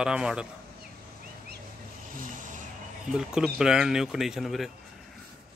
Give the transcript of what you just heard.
Model, بالکل brand new condition Veere.